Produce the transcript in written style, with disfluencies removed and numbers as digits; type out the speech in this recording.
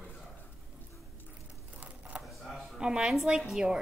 Oh, mine's like yours.